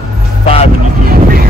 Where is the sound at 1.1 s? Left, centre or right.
Right.